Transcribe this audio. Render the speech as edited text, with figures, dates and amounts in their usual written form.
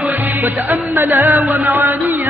وتأملها ومعانيها.